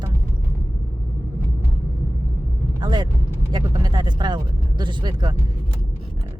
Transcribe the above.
Але, як ви пам'ятаєте, з правил дуже швидко.